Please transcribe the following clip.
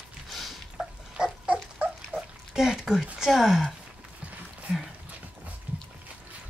That's good job.